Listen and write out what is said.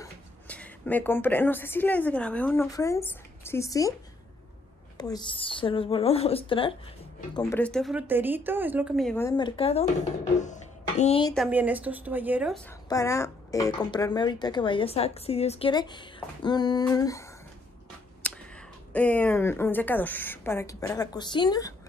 Me compré, no sé si les grabé o no, friends. Sí, sí. Pues se los vuelvo a mostrar. Compré este fruterito, es lo que me llegó de mercado. Y también estos toalleros para comprarme ahorita que vaya a Saks, si Dios quiere, un secador para aquí, para la cocina.